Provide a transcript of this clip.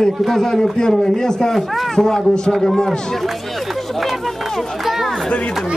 Кто занял первое место, флагу шага марш.